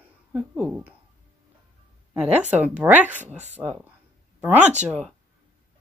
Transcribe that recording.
Ooh. Now that's a breakfast, so brunch or.